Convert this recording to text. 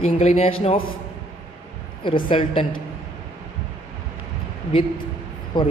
Inclination of resultant with.